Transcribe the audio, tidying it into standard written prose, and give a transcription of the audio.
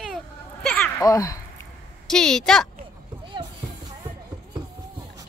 시작!